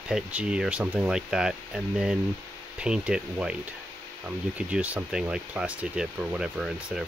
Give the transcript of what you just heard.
PETG or something like that, and then paint it white. You could use something like Plastidip or whatever instead of